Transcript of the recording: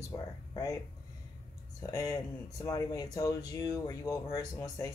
Were, right? So, and somebody may have told you, or you overheard someone say